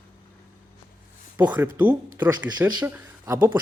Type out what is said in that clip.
По хребту трошки ширше або по